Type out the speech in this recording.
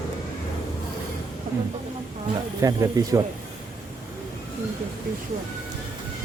นี่แหละแฟนเกิดปีชวด เกิดปีชวด